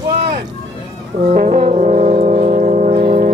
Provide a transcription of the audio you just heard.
One.